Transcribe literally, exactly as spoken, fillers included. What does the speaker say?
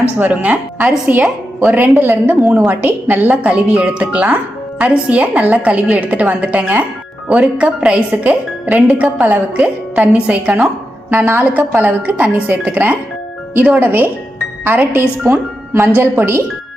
வருங்க. அரிசியை ஒரு ரெண்டுல இருந்து மூணு வாட்டி நல்லா கழுவி எடுத்துக்கலாம். அரிசியை நல்லா கழுவி எடுத்துட்டு வந்துட்டேங்க. ஒரு கப் ரைஸுக்கு ரெண்டு கப் அளவுக்கு தண்ணி சேர்க்கணும். நான் நாலு கப் அளவுக்கு தண்ணி சேர்த்துக்கிறேன். இதோடவே அரை டீஸ்பூன் மஞ்சள் பொடி.